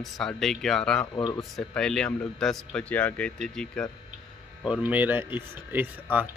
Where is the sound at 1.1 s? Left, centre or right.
Centre.